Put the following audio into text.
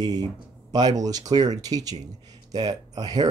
The Bible is clear in teaching that a